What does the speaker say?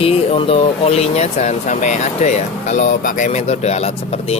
Untuk olinya jangan sampai ada ya kalau pakai metode alat seperti.